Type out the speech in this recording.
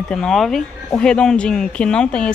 O redondinho que não tem